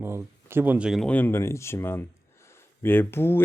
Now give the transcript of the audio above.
뭐 기본적인 오염도는 있지만 외부.